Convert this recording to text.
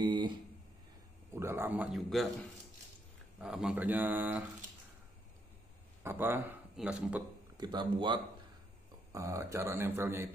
Udah lama juga, nah, makanya nggak sempet kita buat cara nempelnya itu.